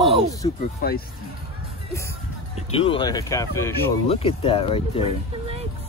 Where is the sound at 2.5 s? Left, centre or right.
Centre.